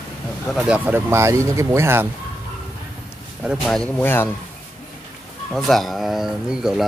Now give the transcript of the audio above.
Rất là đẹp và được mài đi những cái mối hàn. Đã được mài những cái mối hàn. Nó giả như kiểu là.